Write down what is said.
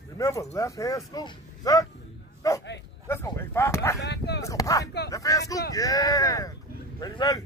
Remember, left hand scoop. Set, go. Let's go. 8, 5, 5. Let's go. Left hand scoop. Yeah. Ready, ready.